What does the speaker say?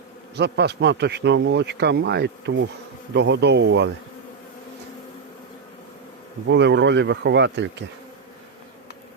Запас маточного молочка мають, тому догодовували. Були в ролі виховательки.